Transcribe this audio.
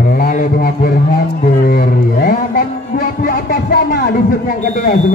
Lalu dihambur-hambur ya, dan 24 sama di set yang kedua.